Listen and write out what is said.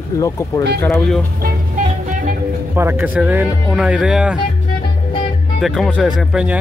Loco por el Car Audio, para que se den una idea de cómo se desempeña.